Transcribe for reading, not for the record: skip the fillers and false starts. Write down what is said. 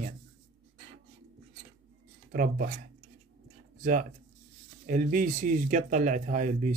تربح زائد ال BC. ايش قد طلعت هاي ال B؟